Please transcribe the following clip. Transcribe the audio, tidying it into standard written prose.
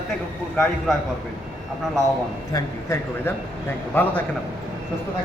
গাড়ি ক্রয় করবেন, আপনার লাভবান। Thank you, thank you ভাইজান, thank you. ভালো থাকেন আপনি, সুস্থ থাকেন।